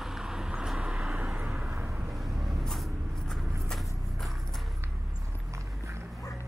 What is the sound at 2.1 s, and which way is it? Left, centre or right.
Vehicle, centre.